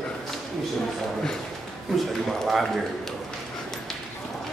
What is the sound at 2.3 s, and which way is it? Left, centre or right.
Speech, centre.